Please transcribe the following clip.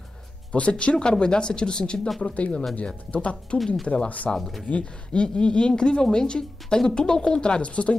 Você tira o carboidrato, você tira o sentido da proteína na dieta. Então tá tudo entrelaçado. E incrivelmente tá indo tudo ao contrário. As pessoas estão